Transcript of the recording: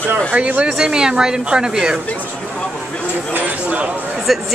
Are you losing me? I'm right in front of you. Is it